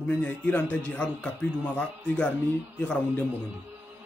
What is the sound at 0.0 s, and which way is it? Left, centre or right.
Speech, centre.